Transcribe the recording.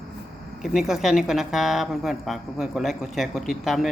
คลิปนี้ก็แค่นี้ก่อนนะครับเพื่อนๆฝากเพื่อนๆกดไลค์กดแชร์กดติดตามด้วย